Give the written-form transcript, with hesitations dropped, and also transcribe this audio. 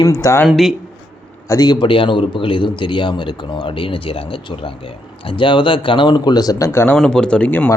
தாண்டி அதிகப்படியான உறுப்புகள் எதுவும் தெரியாமல் இருக்கணும் அப்படின்னு செய்கிறாங்க, சொல்கிறாங்க. அஞ்சாவதாக கணவனுக்குள்ள சட்டம். கணவனை பொறுத்த வரைக்கும்.